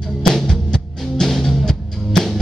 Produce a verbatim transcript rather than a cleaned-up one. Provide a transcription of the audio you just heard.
(no speech)